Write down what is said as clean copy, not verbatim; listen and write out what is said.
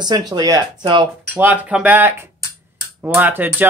Essentially it. So we'll have to come back. We'll have to adjust.